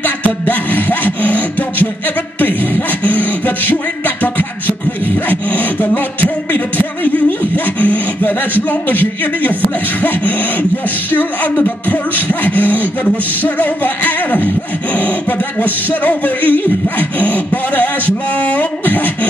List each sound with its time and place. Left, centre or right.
0.0 s music: left
2.4 s beatboxing: left
7.5 s sawing: left
8.8 s beatboxing: left
11.1 s beatboxing: left